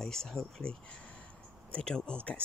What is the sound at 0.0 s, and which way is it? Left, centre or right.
Speech, centre.